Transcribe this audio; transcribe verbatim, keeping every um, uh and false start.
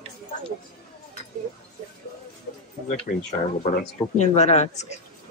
Ezek mind sárga barackok. Mind barack.